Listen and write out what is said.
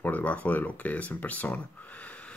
por debajo de lo que es en persona.